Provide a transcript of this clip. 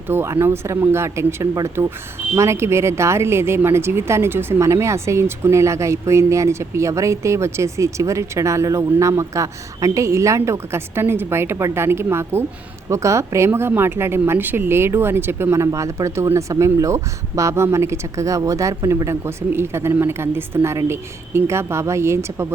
అనవసరంగా టెన్షన్ పడుతూ మనకి వేరే దారి లేదే, మన జీవితాన్ని చూసి మనమే అసహించుకునేలాగా అయిపోయింది అని చెప్పి ఎవరైతే వచ్చేసి చివరి క్షణాలలో ఉన్నామక్క అంటే ఇలాంటి ఒక కష్టం నుంచి బయటపడడానికి మాకు ఒక ప్రేమగా మాట్లాడే మనిషి లేడు అని చెప్పి మనం బాధపడుతూ ఉన్న సమయంలో బాబా మనకి చక్కగా ఓదార్పునివ్వడం కోసం ఈ కథని మనకి అందిస్తున్నారండి. ఇంకా బాబా ఏం చెప్పబో